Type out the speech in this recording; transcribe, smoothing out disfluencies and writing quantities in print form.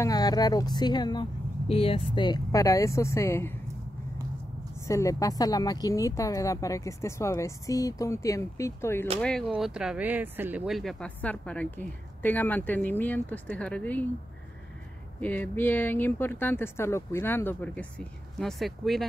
Agarrar oxígeno y para eso se le pasa la maquinita, ¿verdad? Para que esté suavecito un tiempito y luego otra vez se le vuelve a pasar para que tenga mantenimiento este jardín. Es bien importante estarlo cuidando porque si no se cuida.